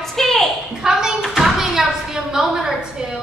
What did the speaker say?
Tea! Coming, coming, I'll just be a moment or two.